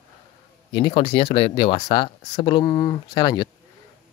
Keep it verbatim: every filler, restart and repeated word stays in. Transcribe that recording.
Ini kondisinya sudah dewasa. Sebelum saya lanjut,